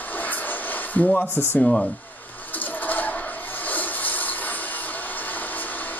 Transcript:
Nossa Senhora.